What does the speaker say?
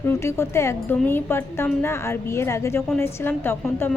রুটি করতে একদমই পারতাম না। আর বিয়ের আগে যখন এসেছিলাম তখন তো।